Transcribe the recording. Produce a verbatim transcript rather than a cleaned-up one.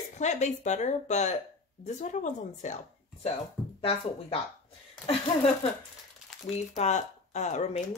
Plant-based butter, but this butter was on sale. So that's what we got. We've got uh, romaine.